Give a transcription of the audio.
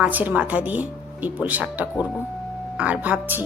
মাছের মাথা দিয়ে পিপল শাকটা করব। আর ভাবছি।